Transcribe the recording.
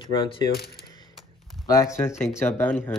Round 2. Blacksmith takes out Bounty Hunter.